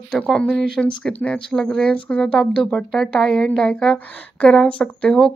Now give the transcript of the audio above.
तो कॉम्बिनेशंस कितने अच्छे लग रहे हैं। इसके साथ आप दुपट्टा tie and die का करा सकते हो।